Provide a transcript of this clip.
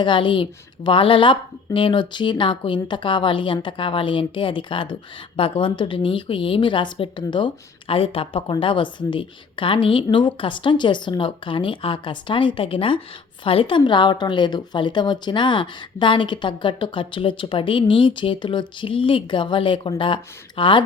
అడగాలి. వాళ్ళలా నేను వచ్చి నాకు ఇంత కావాలి, ఎంత కావాలి అంటే అది కాదు. భగవంతుడు నీకు ఏమి రాసిపెట్టిందో అది తప్పకుండా వస్తుంది. కానీ నువ్వు కష్టం చేస్తున్నావు, కానీ ఆ కష్టానికి తగిన ఫలితం రావటం లేదు. ఫలితం వచ్చినా దానికి తగ్గట్టు ఖర్చులొచ్చి పడి నీ చేతిలో చిల్లి గవ్వ లేకుండా.